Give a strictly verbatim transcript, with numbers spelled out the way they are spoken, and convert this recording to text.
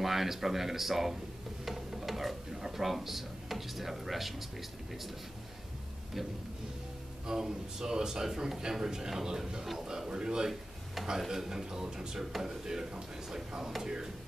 Online is probably not gonna solve our, you know, our problems, so just to have a rational space to debate stuff. Yep. Um, so aside from Cambridge Analytica and all that, where do like private intelligence or private data companies like Palantir